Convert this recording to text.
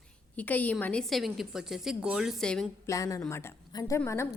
ఇక ఈ money saving tip వచ్చేసి gold saving plan అనమాట. అంటే మనం